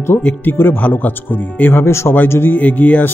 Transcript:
একটি করে ভালো কাজ করি। এভাবে সবাই যদি এগিয়ে আসে।